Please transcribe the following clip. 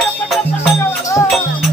பட்ட.